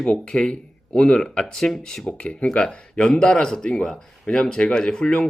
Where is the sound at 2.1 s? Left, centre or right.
Left.